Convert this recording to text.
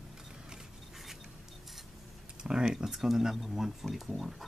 Alright, let's go to number 144.